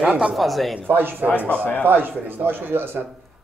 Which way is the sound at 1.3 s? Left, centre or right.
Left.